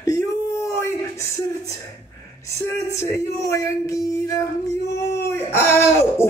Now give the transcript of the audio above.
Joj, srce, srce, joj, angina, joj, au.